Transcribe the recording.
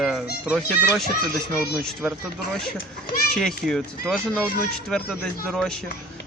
Трохи дорожче, це десь на 1/4 дорожче. В Чехію це теж на 1/4 десь дорожче.